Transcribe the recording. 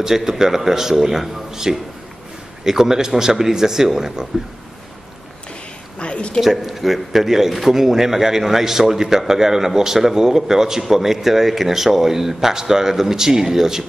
Progetto per la persona, sì, e come responsabilizzazione proprio. Ma il tema... Cioè, per dire, il comune magari non ha i soldi per pagare una borsa lavoro, però ci può mettere, che ne so, il pasto a domicilio, ci